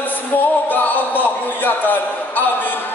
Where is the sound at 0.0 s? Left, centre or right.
Left.